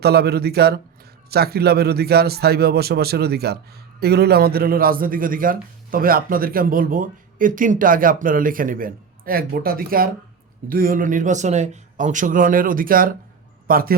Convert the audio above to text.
লাভের অধিকার, চাকরি লাভের অধিকার, স্থায়ীভাবে বসবাসের অধিকার। এগুলো হলো আমাদের হলো রাজনৈতিক অধিকার। তবে আপনাদেরকে আমি বলবো, এই তিনটা আগে আপনারা লিখে নেবেন। এক, ভোটাধিকার। দুই হলো নির্বাচনে অংশগ্রহণের অধিকার, প্রার্থী।